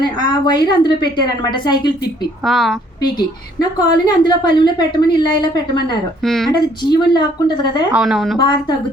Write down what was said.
ఆ వైర్ అందులో పెట్టారనమాట, సైకిల్ తిప్పి పీకి. నా కాలుని అందులో పలువులో పెట్టమని ఇలా ఇలా పెట్టమన్నారు. అంటే అది జీవన్ లాక్కుంటది కదా, అవునవును, బాధ.